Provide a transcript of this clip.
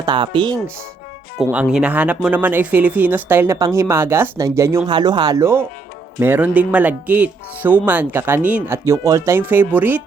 Toppings. Kung ang hinahanap mo naman ay Filipino style na panghimagas, nandyan yung halo-halo. Meron ding malagkit, suman, kakanin at yung all-time favorite,